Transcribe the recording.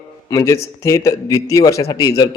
म्हणजेच थेट द्वितीय वर्षासाठी जर.